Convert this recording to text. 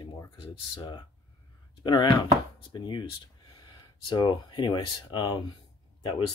Anymore because it's been around, it's been used. So anyways, that was